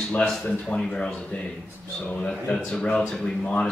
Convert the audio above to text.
Less than 20 barrels a day. So that's a relatively modest.